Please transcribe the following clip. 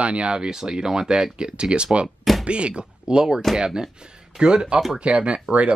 On you, obviously. You don't want that to get spoiled. Big lower cabinet. Good upper cabinet right up.